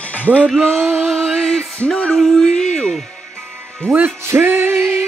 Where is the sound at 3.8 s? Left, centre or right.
Right.